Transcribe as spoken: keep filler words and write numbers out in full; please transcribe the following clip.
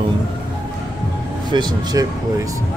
Fish and chip place.